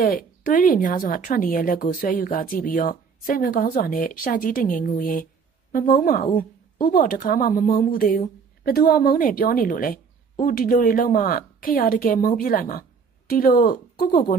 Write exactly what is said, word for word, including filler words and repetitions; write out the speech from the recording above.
သွေးတွေများစွာထွက်နေတဲ့လက်ကိုဆွဲယူကကြည့်ပြီးတော့စိတ်မကောင်းစွာနဲ့ရှာကြီးတငယ်ငိုရင်မမုန်းပါဘူး။ဥပေါ်တခါမှမမုန်းဘူးသေးဘူး။ဘသူအောင်မုန်းတယ်ပြောနေလို့လဲ။ဦးဒီလိုတွေလုံးမှခရတကယ်မုန်းပစ်လိုက်မှာ။ဒီလိုကိုကိုကို။